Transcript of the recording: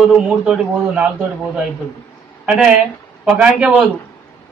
మూడు తోటి పోదు, నాలుగు తోటి పోదు, ఐదు తోటి అంటే ఒక అంకె పోదు.